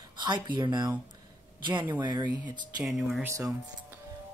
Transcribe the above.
Hype year now. January. It's January, so.